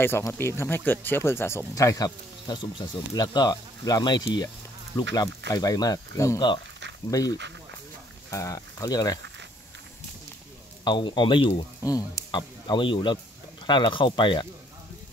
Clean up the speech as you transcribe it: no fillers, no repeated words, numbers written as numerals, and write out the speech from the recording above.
2-3 ปีทำให้เกิดเชื้อเพลิงสะสม ใช่ครับสะสมสะสม แล้วก็ลามไหม้ทีอ่ะลุกลามไปไวมาก แล้วก็ไม่ เขาเรียกอะไร เอาไม่อยู่ เอาไม่อยู่แล้วถ้าเราเข้าไปอ่ะ